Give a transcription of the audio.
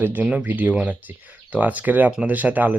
জন্য ভিডিও বানাচ্ছি। তো আজকের আপনাদের সাথে আলোচনা।